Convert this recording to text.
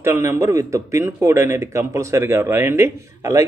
Number with pin code అనేది కంపల్సరీగా రాయండి. అలాగే.